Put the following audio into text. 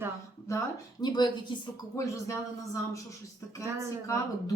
Да? Ніби як якийсь алкоголь розляли на замшу, щось таке цікаве.